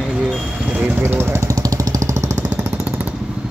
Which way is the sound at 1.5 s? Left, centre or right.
Right.